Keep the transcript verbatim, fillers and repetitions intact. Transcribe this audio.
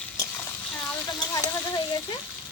হ্যাঁ, আলুটা আমার ভাজা ভাজা হয়ে গেছে।